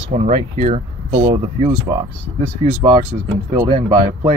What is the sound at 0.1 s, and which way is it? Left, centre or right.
Speech, right.